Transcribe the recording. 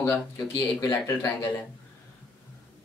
होगा क्योंकि ये इक्विलैटरल ट्रायंगल है।